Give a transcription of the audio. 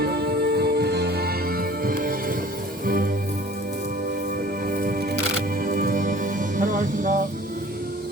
촬영하겠습니다.